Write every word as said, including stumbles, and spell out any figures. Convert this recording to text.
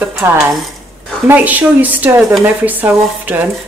The pan. Make sure you stir them every so often.